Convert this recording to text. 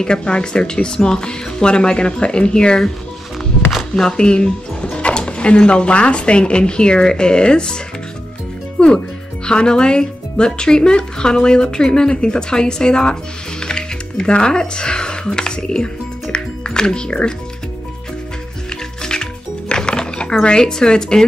Makeup bags, they're too small. What am I gonna put in here? Nothing. And then the last thing in here is, ooh, Hanalei lip treatment. Hanalei lip treatment, I think that's how you say that. That, let's see, in here. All right, so it's in